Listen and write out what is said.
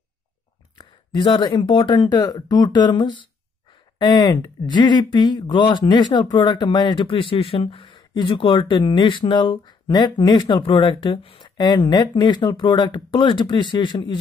These are the important two terms. And GDP, gross national product minus depreciation, is equal to net national product, and net national product plus depreciation is